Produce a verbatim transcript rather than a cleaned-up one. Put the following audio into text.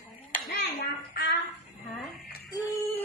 แม่อยากเอา ฮะ